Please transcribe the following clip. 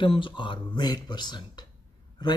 Atoms or weight percent, right?